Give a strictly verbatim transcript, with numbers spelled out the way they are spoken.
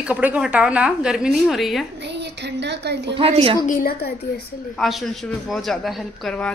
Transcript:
कपड़े को हटाओ ना, गर्मी नहीं हो रही है? नहीं, ये ठंडा कर दिया, उठा दिया, इसको गीला कर दिया इसलिए। आशु अंशु भी बहुत ज़्यादा हेल्प करवा।